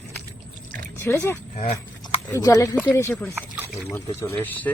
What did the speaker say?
ছেড়েছে? হ্যাঁ, এই জলের ভিতরে এসে পড়েছে। এর মধ্যে চলে এসছে।